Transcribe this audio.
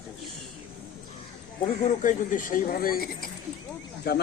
কবিগুরুকে যদি সেইভাবে জানা।